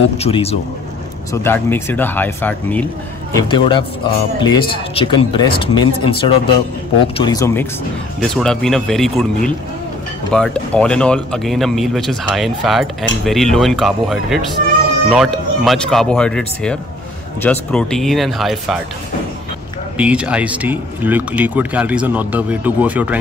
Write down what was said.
Pork chorizo. So that makes it a high fat meal. If they would have placed chicken breast mince instead of the pork chorizo mix, this would have been a very good meal. But all in all, again, a meal which is high in fat and very low in carbohydrates. Not much carbohydrates here, just protein and high fat. Peach iced tea, liquid calories are not the way to go if you're trying.